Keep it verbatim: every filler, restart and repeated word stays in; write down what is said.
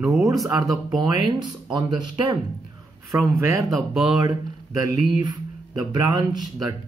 Nodes are the points on the stem from where the bud, the leaf, the branch, the